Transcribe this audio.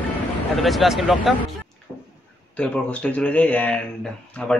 এতটাই ছিল আজকের ব্লগটা। তো এরপর হোস্টেল চলে যাই অ্যান্ড আবার।